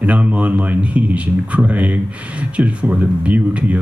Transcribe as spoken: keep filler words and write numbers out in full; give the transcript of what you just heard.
And I'm on my knees and crying just for the beauty.